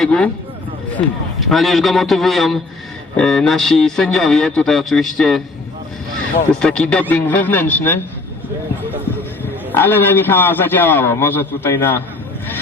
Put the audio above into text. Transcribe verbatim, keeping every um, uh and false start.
Biegu, ale już go motywują e, nasi sędziowie. Tutaj oczywiście to jest taki doping wewnętrzny. Ale na Michała zadziałało. Może tutaj na